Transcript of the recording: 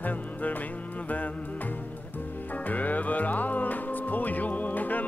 Händer, min vän. Överallt på jorden.